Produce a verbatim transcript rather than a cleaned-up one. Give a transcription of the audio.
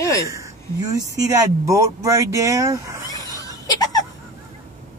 Do it. You see that boat right there?